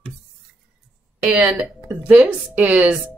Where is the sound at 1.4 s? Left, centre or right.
Right.